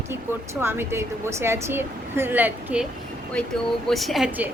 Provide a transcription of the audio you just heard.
কি করছো? আমি তো এই তো বসে আছি ল্যাদ খেয়ে, ওই তো ও বসে আছে।